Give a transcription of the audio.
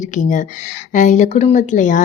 இருக்கீங்க? இல்லை குடும்பத்தில் யார்?